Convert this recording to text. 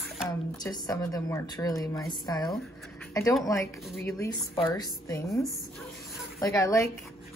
Just some of them weren't really my style. I don't like really sparse things. Like I like